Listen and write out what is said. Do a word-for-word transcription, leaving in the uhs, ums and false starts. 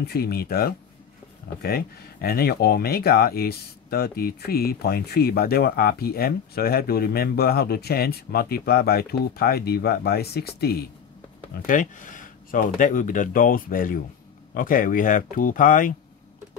Three meter. Okay, and then your omega is thirty-three point three, but they were R P M, so you have to remember how to change, multiply by two pi divide by sixty. Okay, so that will be the dose value. Okay, we have two pi.